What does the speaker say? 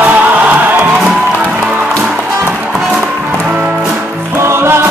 Vola.